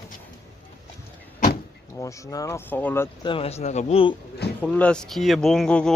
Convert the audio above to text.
Mashinani holati mana shunaqa. Bu xullas Kia Bongoga.